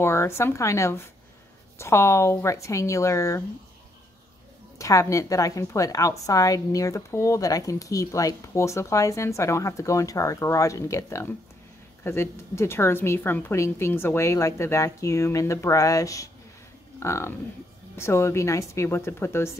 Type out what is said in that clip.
Or some kind of tall rectangular cabinet that I can put outside near the pool that I can keep like pool supplies in, so I don't have to go into our garage and get them, because it deters me from putting things away like the vacuum and the brush. So it would be nice to be able to put those